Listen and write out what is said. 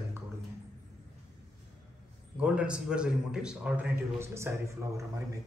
கோடுங்க. Gold and silver zari motifs alternative ரோஸில் saree ஃபுல்லாக வர மாதிரி மேக்.